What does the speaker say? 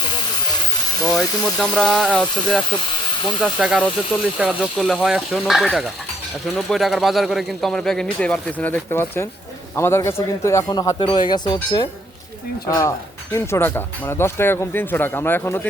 তো ইতিমধ্যে আমরা হচ্ছে যে 150 টাকা আর হচ্ছে 40 টাকা যোগ করলে হয় 190 টাকা। 190 টাকার বাজার করে কিন্তু আমরা ব্যাগে নিতেই পারতেছি না, দেখতে পাচ্ছেন। আমাদের কাছে কিন্তু এখনো হাতে রয়ে গেছে হচ্ছে 300 টাকা, মানে 10 টাকা কম 300 টাকা। আমরা এখনো।